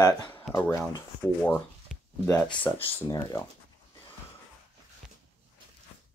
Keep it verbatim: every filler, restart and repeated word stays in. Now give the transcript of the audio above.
Around for that such scenario.